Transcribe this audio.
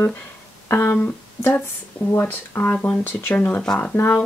That's what I want to journal about. Now,